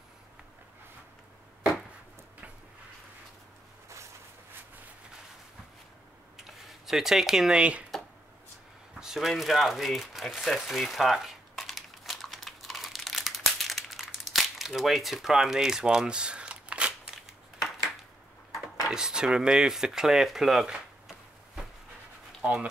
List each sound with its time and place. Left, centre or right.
6.3 s tick-tock: centre
9.0 s speech: centre
10.4 s crumpling: centre
18.9 s speech: centre
20.6 s a sound: centre
22.4 s speech: centre